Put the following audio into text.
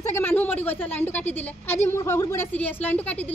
চাগে মানুহ মৰি গৈছে, লাইনটো কাটি দিলে। আজি মোৰ শহুৰ বুঢ়া চিৰিয়াছ, লাইনটো কাটি দিলে।